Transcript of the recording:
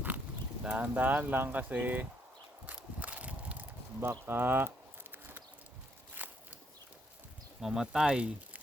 Dahan-dahan lang kasi baka mamatay.